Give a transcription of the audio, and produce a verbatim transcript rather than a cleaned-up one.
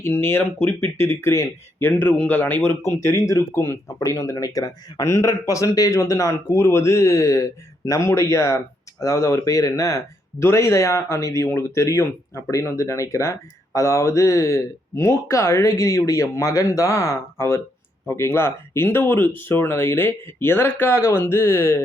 இந்நேரம் குறிப்பிட்டிருக்கிறேன் என்று உங்கள் அனைவருக்கும் தெரிந்திருக்கும் அப்படின்னு வந்து நினைக்கிறேன். ஹண்ட்ரட் பர்சன்டேஜ் வந்து நான் கூறுவது நம்முடைய, அதாவது அவர் பெயர் என்ன, துரை தயாநிதி, உங்களுக்கு தெரியும் அப்படின்னு வந்து நினைக்கிறேன். அதாவது மூக்க அழகிரியுடைய மகன் தான் அவர், ஓகேங்களா? இந்த ஒரு சூழ்நிலையிலே எதற்காக வந்து